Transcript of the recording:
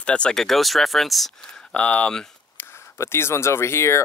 That's like a ghost reference. But these ones over here